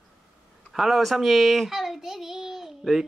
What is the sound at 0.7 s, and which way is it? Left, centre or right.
A child's voice, centre.